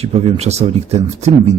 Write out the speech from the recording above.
Bowiem czasownik ten w tym